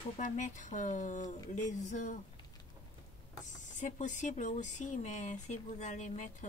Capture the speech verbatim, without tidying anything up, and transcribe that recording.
Faut pas mettre euh, les œufs. C'est possible aussi, mais si vous allez mettre.